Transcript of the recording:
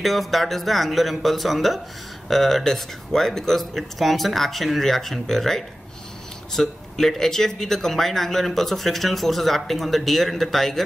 Of that is the angular impulse on the disc. Why? Because it forms an action and reaction pair, right? So let HF be the combined angular impulse of frictional forces acting on the deer and the tiger.